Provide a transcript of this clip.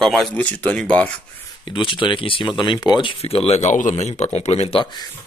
Mais duas titânio embaixo e duas titânio aqui em cima também pode, fica legal também para complementar.